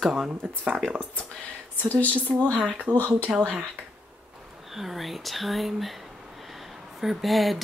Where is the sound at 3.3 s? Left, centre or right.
Centre.